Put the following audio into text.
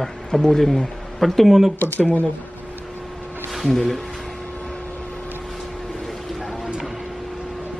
Habulin mo. Pag tumunog, pag tumunog. Hindi. Kailangan.